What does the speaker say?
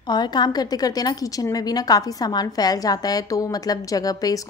और काम करते करते ना किचन में भी ना काफ़ी सामान फैल जाता है, तो मतलब जगह पे इसको।